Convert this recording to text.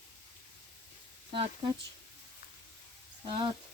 Saat kaç? Saat.